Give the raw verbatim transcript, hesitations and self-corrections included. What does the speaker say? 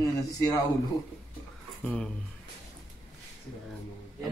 Nasisira ulo. Hmm.